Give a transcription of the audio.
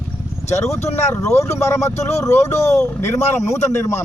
జరుగుతున్న రోడ్డు మరమ్మతులు, రోడ్డు నిర్మాణం, నూతన నిర్మాణం.